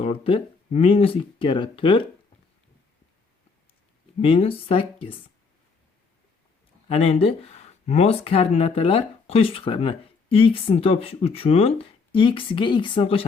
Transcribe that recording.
6, minus 2 karra 4 minus 8. Ana endi mos koordinatalar qo'shib chiqiladi. Mana x ni topish uchun x ga x ni qo'shamiz.